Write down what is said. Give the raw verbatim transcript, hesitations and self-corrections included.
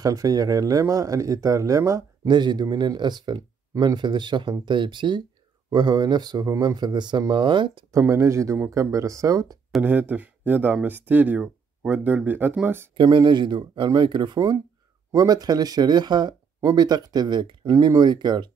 خلفية غير لامعة، الإطار لامع. نجد من الأسفل منفذ الشحن Type C وهو نفسه منفذ السماعات، ثم نجد مكبر الصوت. الهاتف يدعم ستيريو وال Dolby Atmos، كما نجد الميكروفون ومدخل الشريحة وبطاقة الذاكرة ال memory card.